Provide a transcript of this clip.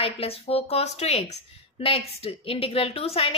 Plus 4 cos 2x. Next, integral 2 sin.